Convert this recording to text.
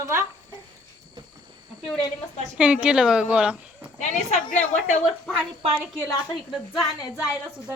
बाबा पिवड्याने मस्त अशी ह्याने केलं बघा गोळा. त्याने सगळ्या गोट्यावर पाणी पाणी केलं. आता इकडं जायला सुद्धा.